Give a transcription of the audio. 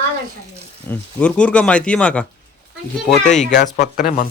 ఊరుకూరుకమ్మా, తీమాక. ఇది పోతే ఈ గ్యాస్ పక్కనే మన.